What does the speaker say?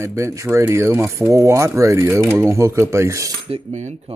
My bench radio, my 4-watt radio. We're going to hook up a Stickman.